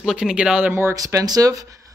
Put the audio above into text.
Looking to get out of there more expensive.